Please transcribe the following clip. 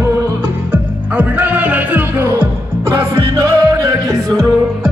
And we never let you go, 'cause we know the sorrow.